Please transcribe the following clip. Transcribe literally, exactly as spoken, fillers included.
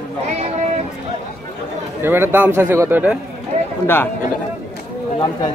এবারে দাম চাইছে কত এটা? কোনটা? এটা। দাম।